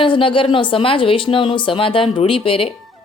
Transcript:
નગરનો સમાજ વૈષ્ણવનું સમાધાન રૂડી પહેરે.